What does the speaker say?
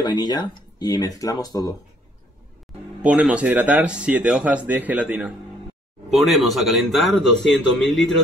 Vainilla y mezclamos todo. Ponemos a hidratar 7 hojas de gelatina. Ponemos a calentar 200 mililitros.